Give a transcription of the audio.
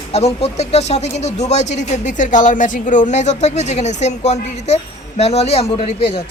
এবং প্রত্যেকটার সাথে কিন্তু দুবাই চেরি ফেব্রিক্সের কালার ম্যাচিং করে ওড়না হিজাব থাকবে, যেখানে সেম কোয়ান্টিটিতে ম্যানুয়ালি এমব্রয়ডারি পেয়ে যাচ্ছে।